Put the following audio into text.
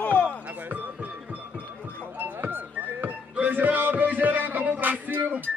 Vem geral, com a mão pra cima.